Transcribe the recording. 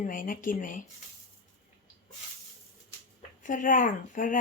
ไหมน่ากินไหม ฝรั่งฝ